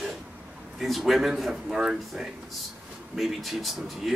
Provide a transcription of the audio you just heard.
These women have learned things. Maybe teach them to you.